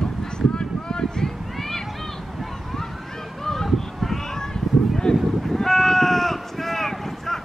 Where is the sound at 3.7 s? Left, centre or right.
Centre.